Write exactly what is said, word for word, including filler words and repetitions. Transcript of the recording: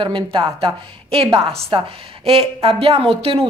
Fermentata e basta. E abbiamo ottenuto.